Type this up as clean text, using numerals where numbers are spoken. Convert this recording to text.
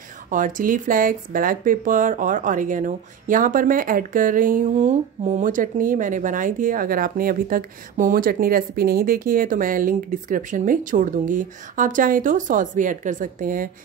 और chilli flakes, black pepper और oregano. यहाँ पर मैं ऐड कर रही हूँ मोमो चटनी, मैंने बनाई थी। अगर आपने अभी तक मोमो चटनी रेसिपी नहीं देखी है तो मैं लिंक डिस्क्रिप्शन में छोड़ दूँगी। आप चाहें तो सॉस भी ऐड कर सकते हैं।